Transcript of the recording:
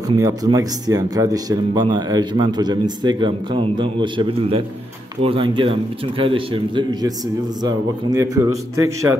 Bakımı yaptırmak isteyen kardeşlerim bana Ercüment Hocam Instagram kanalından ulaşabilirler. Oradan gelen bütün kardeşlerimize ücretsiz yıldızname bakımını yapıyoruz. Tek şart.